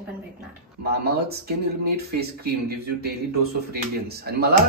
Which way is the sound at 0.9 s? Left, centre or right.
Right.